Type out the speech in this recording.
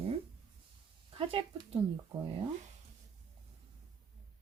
카제부터 넣을 거예요.